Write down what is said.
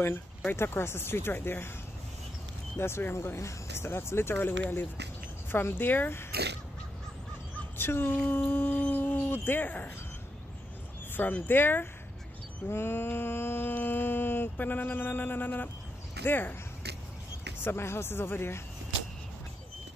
Right across the street right there. That's where I'm going. So that's literally where I live. From there to there. From there, there. So my house is over there.